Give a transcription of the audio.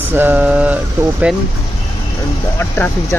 To open. बहुत traffic.